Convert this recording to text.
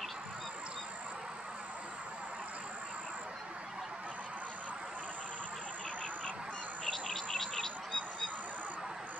(no speech)